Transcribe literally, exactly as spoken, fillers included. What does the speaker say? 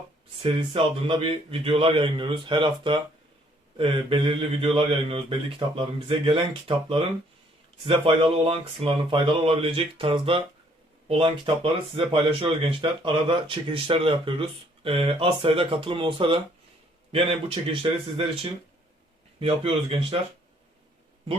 Serisi adında bir videolar yayınlıyoruz. Her hafta e, belirli videolar yayınlıyoruz. Belli kitapların, bize gelen kitapların size faydalı olan kısımlarını, faydalı olabilecek tarzda olan kitapları size paylaşıyoruz gençler. Arada çekilişler de yapıyoruz. E, az sayıda katılım olsa da gene bu çekilişleri sizler için yapıyoruz gençler.